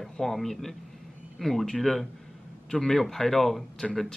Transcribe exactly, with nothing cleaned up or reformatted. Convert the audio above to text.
画面呢，我觉得就没有拍到整个。